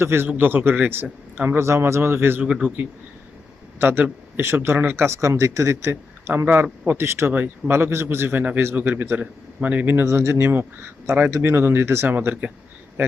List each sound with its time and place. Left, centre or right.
0.0 s speech: right
2.4 s a man's voice: centre
3.8 s speech: right
5.9 s speech: right
8.4 s speech: right
10.0 s speech: right
12.1 s speech: right